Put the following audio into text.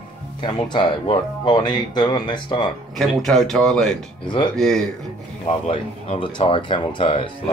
Camel toe. What are you doing this time? Camel toe Thailand. Is it? Yeah. Lovely. All the Thai camel toes.